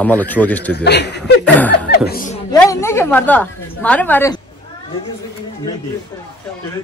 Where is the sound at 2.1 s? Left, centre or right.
Left.